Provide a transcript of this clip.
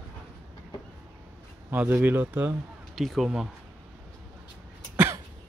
Madhabilata, tecoma.